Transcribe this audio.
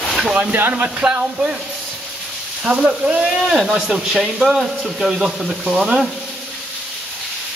Climb down in my clown boots. Have a look. Oh yeah, nice little chamber. Sort of goes off in the corner.